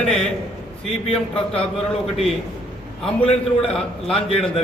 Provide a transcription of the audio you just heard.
CPM trust ఆధ్వర్యంలో ఒకటి ambulance కూడా లాంచ్ చేయడం జరిగింది.